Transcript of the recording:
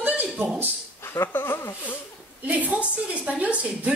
On y pense. Les Français et l'Espagnol, c'est deux.